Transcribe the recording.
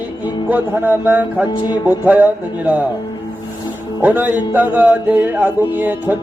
이 꽃 하나만 갖지 못하였느니라. 오늘 있다가 내일 아궁이에.